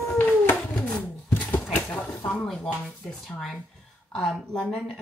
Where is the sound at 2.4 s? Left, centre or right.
Centre.